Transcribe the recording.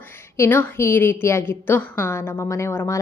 ಇನ್ನು ಈ ರೀತಿಯಾಗಿತ್ತು ನಮ್ಮ ಮನೆ.